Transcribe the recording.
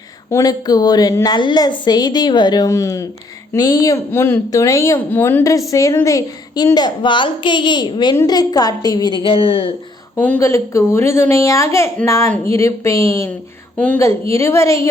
உனக்கு ஒரு நல்ல செய்தி வரும். நீயும் உன் துணையும் ஒன்று சேர்ந்து இந்த வாழ்க்கையை வென்று காட்டுவீர்கள். உங்களுக்கு உறுதுணையாக நான் இருப்பேன். உங்கள் இருவரையும்.